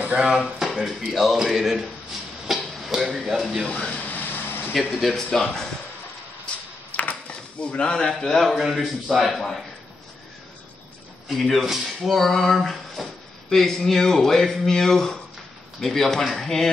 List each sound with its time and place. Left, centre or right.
0.2 s speech: centre
2.4 s music: centre
3.9 s air conditioning: left
4.9 s speech: centre
6.9 s a sound: left
7.6 s speech: left; by 9.6 s centre
11.3 s speech: centre
11.6 s speech: centre